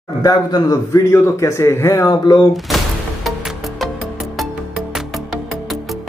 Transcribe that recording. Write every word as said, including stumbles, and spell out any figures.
Back with another video. तो कैसे हैं आप लोग?